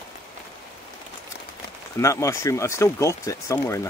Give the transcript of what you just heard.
And that mushroom, I've still got it somewhere in the